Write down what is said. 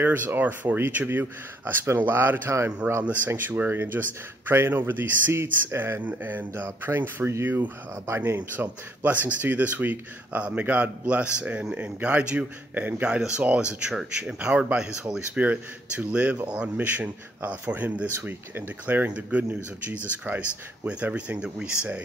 Prayers are for each of you. I spent a lot of time around the sanctuary and just praying over these seats and praying for you by name. So blessings to you this week. May God bless and guide you and guide us all as a church, empowered by his Holy Spirit to live on mission for him this week and declaring the good news of Jesus Christ with everything that we say.